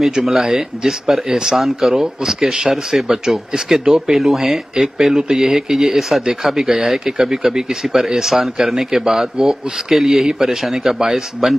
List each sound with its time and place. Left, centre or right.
0.0 s speech: centre